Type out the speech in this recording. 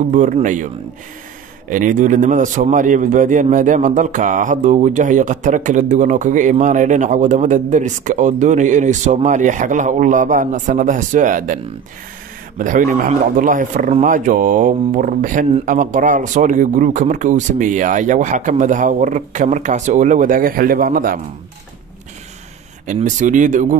Boorinayo inay dowladnimada Soomaaliya badbaadiyaan, maadaama dalka hadda uu wajahayo khataro kala duwan oo kaga imaanaya dhinaca wadamada dariska oo doonaya inay Soomaaliya xaglaha u laabaan sanadaha soo aadan. Madaxweyne Maxamed Cabdulaahi Farmaajo oo warbixin ama qoraal soo dhigay gruubka marka uu sameeyey ayaa waxaa ka mid ahaa wararka markaasi oo la wadaagay xildhibaanada in mas-uuliyadda ugu.